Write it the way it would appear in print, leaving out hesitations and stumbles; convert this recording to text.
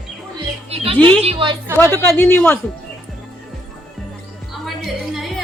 જી વો તો કદી નહીં હોતું.